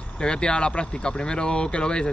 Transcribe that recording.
Le voy a tirar a la práctica, primero que lo veis.